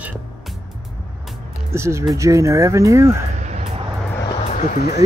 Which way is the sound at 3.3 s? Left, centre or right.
Right.